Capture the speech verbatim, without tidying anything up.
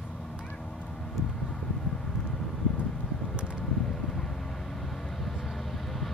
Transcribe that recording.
(no speech)